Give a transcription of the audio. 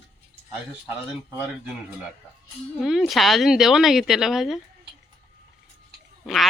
আজকে সারাদিন ফেভারিট জিনিস হলো একটা। সারাদিন দেবো নাকি তেলে ভাজা? আর।